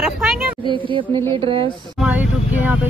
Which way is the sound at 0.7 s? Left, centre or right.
Right.